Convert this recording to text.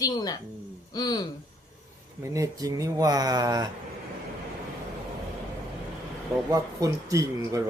จริงน่ะ ไม่แน่จริงนี่หว่า บอกว่าคนจริงเพิ่น